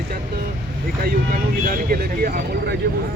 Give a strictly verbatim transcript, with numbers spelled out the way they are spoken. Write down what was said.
त्याच्यात एका युवकानं विधान केलं की अमोलराजे भोसले.